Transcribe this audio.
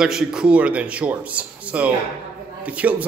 Actually cooler than shorts. So the kilt.